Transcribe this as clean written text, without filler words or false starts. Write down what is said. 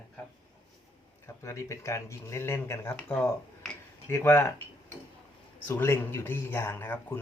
ครับ ครับก็นี่เป็นการยิงเล่นๆกันครับ ก็ เรียกว่า ศูนย์เล็งอยู่ที่ยางนะครับคุณ